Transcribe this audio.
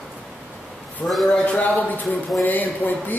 Further I travel between point A and point B,